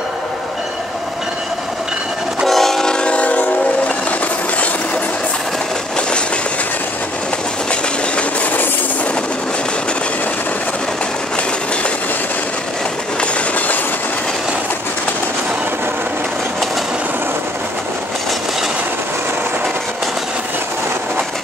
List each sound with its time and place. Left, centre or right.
2.4 s train: centre; by 3.4 s left
13.2 s train: left